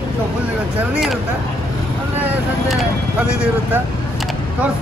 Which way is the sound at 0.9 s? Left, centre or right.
Centre.